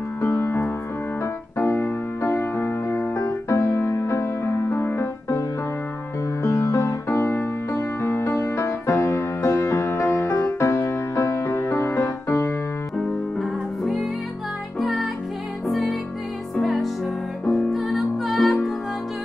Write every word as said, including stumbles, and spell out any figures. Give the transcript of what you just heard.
I feel like I can't take this pressure, gonna buckle under.